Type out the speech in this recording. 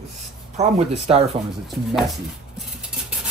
Problem with the styrofoam is it's messy.